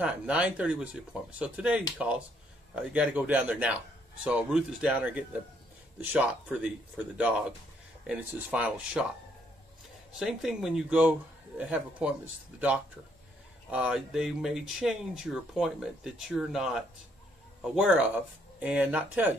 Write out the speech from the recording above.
Time, 9:30 was the appointment. So today he calls, you got to go down there now. So Ruth is down there getting the shot for the dog, and it's his final shot. Same thing when you go have appointments to the doctor. They may change your appointment that you're not aware of and not tell you.